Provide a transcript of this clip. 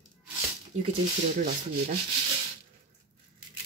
유기질 비료를 넣습니다.